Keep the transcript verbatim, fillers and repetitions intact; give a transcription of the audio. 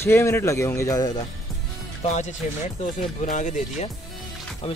छः मिनट लगे होंगे ज़्यादा ज़्यादा, पाँच या छः मिनट। तो उसने बना के दे दिया। अब।